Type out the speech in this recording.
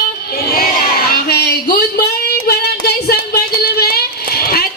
Okay, good morning, Barangay San Bartolome! At